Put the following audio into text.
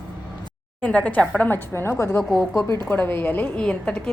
ఇందాక చెప్పడం మర్చిపోయాను, కొద్దిగా కోకోపీట్ కూడా వేయాలి. ఈ ఇంతటికి.